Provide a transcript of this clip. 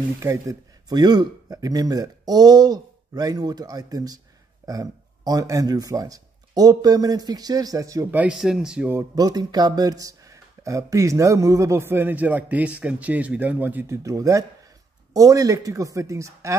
Indicated for you, remember that all rainwater items on and rooflines. All permanent fixtures, that's your basins, your built-in cupboards. Please, no movable furniture like desks and chairs. We don't want you to draw that. All electrical fittings.